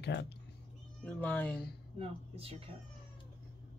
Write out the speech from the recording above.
Cat. You're lying. No, it's your cat.